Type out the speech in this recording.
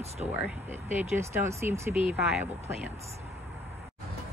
Store. They just don't seem to be viable plants.